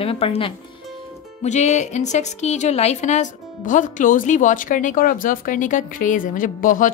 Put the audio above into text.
में पढ़ना है। मुझे इंसेक्ट्स की जो लाइफ है ना, बहुत क्लोजली वॉच करने का और ऑब्जर्व करने का क्रेज़ है, मुझे बहुत।